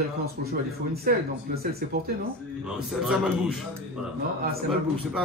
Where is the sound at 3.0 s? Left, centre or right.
Centre.